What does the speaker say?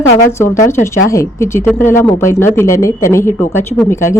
गावात जोरदार चर्चा आहे की जितेंद्रला मोबाईल न दिल्याने त्याने ही टोकाची भूमिका घेतली.